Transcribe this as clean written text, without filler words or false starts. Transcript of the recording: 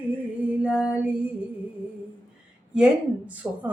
லாலி என்.